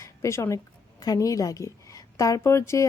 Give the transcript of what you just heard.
বেশ অনেকখানিই লাগে। তারপর যে